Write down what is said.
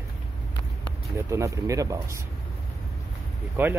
Ainda tô na primeira balsa. E olha.